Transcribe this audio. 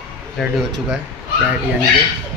Ready हो चुका है बेड, यानी कि।